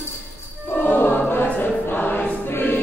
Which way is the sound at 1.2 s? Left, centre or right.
Left.